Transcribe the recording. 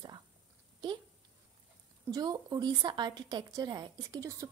Okay, जो Orissa architecture है इसकी जो।